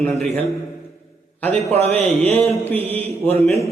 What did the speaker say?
நன்றிகள். அதே போலவே ALPE ஒரு.